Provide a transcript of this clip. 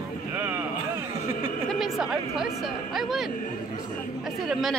Yeah. That means that I'm closer. I win. What did you say? I said a minute.